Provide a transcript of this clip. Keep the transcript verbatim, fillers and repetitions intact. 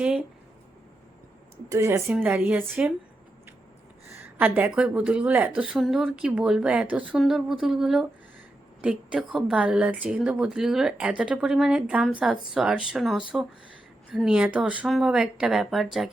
তো জাসিম দাঁড়িয়ে আছে। আর দেখো এই পুতুলগুলো এত সুন্দর, কি বলবো, এত সুন্দর পুতুলগুলো দেখতে খুব ভালো লাগছে। কিন্তু পুতুলগুলোর এতটা পরিমাণে দাম, সাতশো, আটশো, নশো নিয়ে এত অসম্ভব একটা ব্যাপার যাকে।